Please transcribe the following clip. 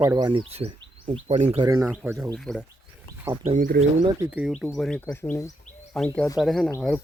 ઉપાડવાની જ છે, ઉપાડીને ઘરે નાખવા જવું પડે આપણે મિત્રો. એવું નથી કે યુટ્યુબર એ કશું નહીં, કારણ કે અત્યારે છે ને હર.